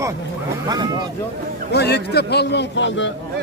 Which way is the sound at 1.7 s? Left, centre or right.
Left.